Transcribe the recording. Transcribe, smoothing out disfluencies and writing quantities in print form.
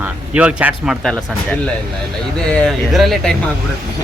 ಇವಾಗ ಚಾಟ್ಸ್ ಮಾಡ್ತಾ ಇಲ್ಲ ಸಂಜೆ? ಇಲ್ಲ ಇಲ್ಲ ಇಲ್ಲ, ಇದೇ ಇದರಲ್ಲೇ ಟೈಮ್ ಆಗ್ಬಿಡುತ್ತೆ.